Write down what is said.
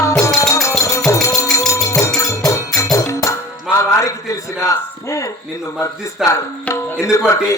మా వారికి తెలిసిన నిన్ను మర్దిస్తారు. ఎందుకంటే.